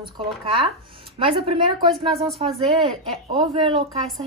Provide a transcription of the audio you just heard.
Vamos colocar. Mas a primeira coisa que nós vamos fazer é overlocar essa